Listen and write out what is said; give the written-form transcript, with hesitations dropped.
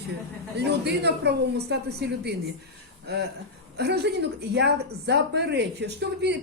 Людина в правовому статусі людини. Гражданин, я заперечую, що ви